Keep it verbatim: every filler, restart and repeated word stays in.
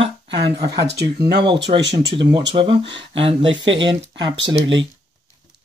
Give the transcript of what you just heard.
And I've had to do no alteration to them whatsoever, and they fit in absolutely.